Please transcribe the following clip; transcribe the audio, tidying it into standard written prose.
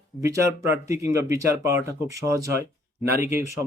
বিচার প্রার্থী কিংবা বিচার পাওয়াটা খুব সহজ হয়। নারীকে।